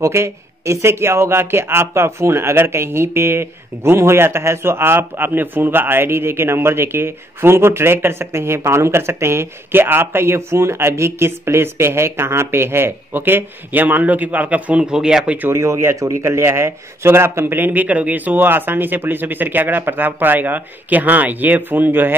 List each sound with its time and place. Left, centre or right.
0.0 s a man's voice: right
13.2 s speech: right
15.0 s speech: centre
15.5 s a man's voice: right
17.6 s speech: right
17.8 s speech: right